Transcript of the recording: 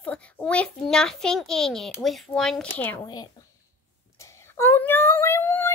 With nothing in it, with one carrot. Oh no, I want